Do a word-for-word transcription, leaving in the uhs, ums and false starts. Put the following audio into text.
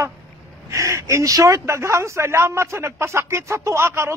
In short, daghang salamat sa nagpasakit sa tuwa karon.